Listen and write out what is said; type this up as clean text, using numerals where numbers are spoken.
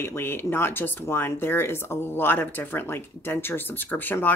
Lately, not just one. There is a lot of different like denture subscription boxes.